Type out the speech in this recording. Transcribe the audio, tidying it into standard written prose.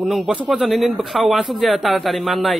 Nwng bosok porjonto nini bwkha uansuk je taratari mannai.